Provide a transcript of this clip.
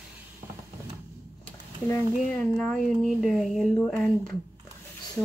Yellow and green, and now you need yellow and blue. So.